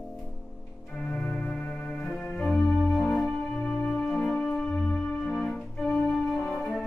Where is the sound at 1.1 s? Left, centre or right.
Centre.